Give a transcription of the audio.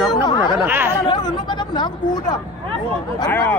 Hakuna munhu akadaro. Unobata munhu akubuda. Aiwa.